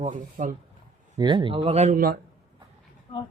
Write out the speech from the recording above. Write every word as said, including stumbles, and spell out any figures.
ฟัง นี่แหละนี่ เอาว่าไงลุงน้อย